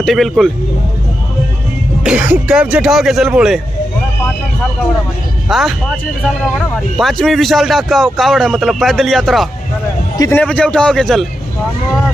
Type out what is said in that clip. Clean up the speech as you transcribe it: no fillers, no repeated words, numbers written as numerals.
बिल्कुल। कब जठाओगे चल बोले? हाँ, पांचवी विशाल डाक का कावड़ है, मतलब पैदल यात्रा। कितने बजे उठाओगे चल?